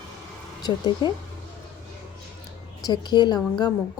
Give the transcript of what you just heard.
ಜೊತೆಗೆ ಚಕ್ಕೆ, ಲವಂಗ, ಮೊಗ್ಗು.